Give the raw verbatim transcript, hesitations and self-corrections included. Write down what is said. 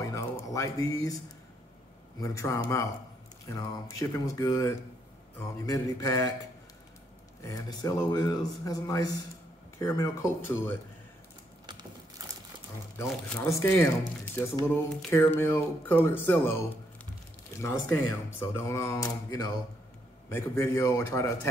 You know, I like these. I'm gonna try them out. And um, shipping was good. Um, humidity pack, and the cello is has a nice caramel coat to it. Uh, don't, it's not a scam. It's just a little caramel colored cello. It's not a scam. So don't, um, you know, make a video or try to attack.